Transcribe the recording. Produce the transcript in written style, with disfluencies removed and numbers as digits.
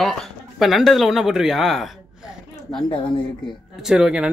இப்போ நண்டு இதில் ஒன்றா போட்டுருவியா? நண்டு அதானே இருக்கு. சரி ஓகே. நண்டு.